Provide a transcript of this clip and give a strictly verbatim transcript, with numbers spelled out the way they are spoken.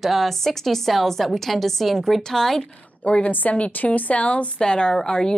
sixty cells that we tend to see in grid-tied, or even seventy-two cells that are, are used.